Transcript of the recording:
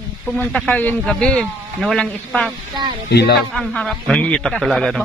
Pumunta kayo yung gabi na walang ispat. Ilaw. Itak ang harap. Nangiitak talaga, no?